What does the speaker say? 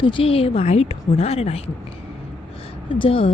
तुझे वाईट होणार नाही. जर.